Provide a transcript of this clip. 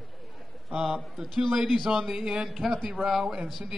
The two ladies on the end, Kathy Rao and Cindy